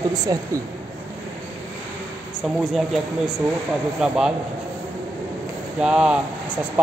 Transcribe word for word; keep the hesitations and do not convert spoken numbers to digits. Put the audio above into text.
Tudo certo aí. Samuzinho aqui já começou a fazer o trabalho, gente. Já essas